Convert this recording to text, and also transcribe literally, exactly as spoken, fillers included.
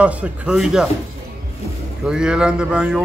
Burası köyde. Köy yerlerinde ben yol.